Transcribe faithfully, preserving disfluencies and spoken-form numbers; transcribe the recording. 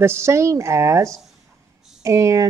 The same as, and.